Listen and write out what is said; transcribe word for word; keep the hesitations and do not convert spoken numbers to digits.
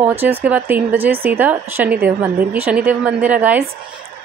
पहुँचे उसके बाद तीन बजे सीधा शनिदेव मंदिर की। शनिदेव मंदिर है गाइस।